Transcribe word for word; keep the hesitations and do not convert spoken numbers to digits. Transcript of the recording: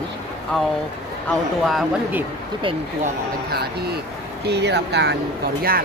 เอาเอาตัววัตถุดิบที่เป็นตัวของกัญชาที่ที่ได้รับการขออนุญาต